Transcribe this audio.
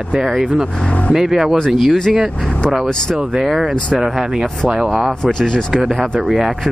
There, even though maybe I wasn't using it, but I was still there instead of having it flail off, which is just good to have that reaction.